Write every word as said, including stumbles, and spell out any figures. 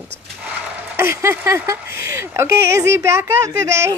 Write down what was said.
Okay, Izzy, back up, baby.